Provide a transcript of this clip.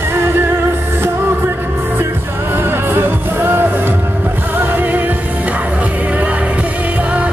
So quick to judge.